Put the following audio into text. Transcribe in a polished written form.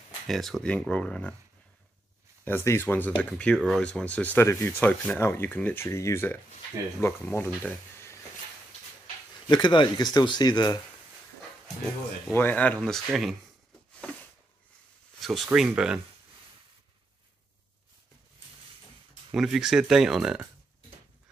Yeah, it's got the ink roller in it. As these ones are the computerized ones, so instead of you typing it out, you can literally use it like a modern day. Look at that, you can still see the what it had on the screen. It's got screen burn. I wonder if you can see a date on it.